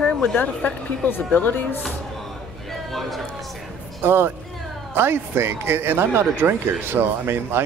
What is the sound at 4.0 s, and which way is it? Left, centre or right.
Speech, right.